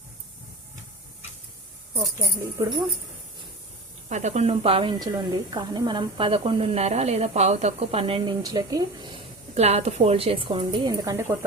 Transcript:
Okay అండి, ఇప్పుడు 11.25 ఇంచులు ఉంది, కానీ మనం 11.5 లేదా పావు తక్కువ 12 ఇంచులకి క్లాత్ ఫోల్డ్ చేసుకోండి. ఎందుకంటే కొత్త